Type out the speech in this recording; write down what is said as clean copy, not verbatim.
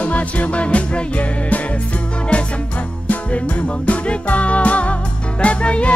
มาเชื่อมาเห็นพระเยซูได้สัมผัสด้วยมือมองดูด้วยตา แต่พระเย